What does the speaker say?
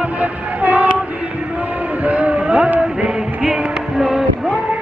Vent du monde, Relégué. Le.